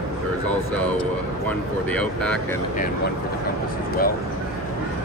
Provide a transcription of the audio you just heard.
There's also one for the Outback and one for the Compass as well.